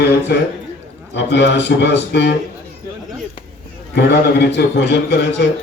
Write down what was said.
यायचंय, आपल्या शुभ हस्ते क्रीडा नगरीचे पूजन करायचंय.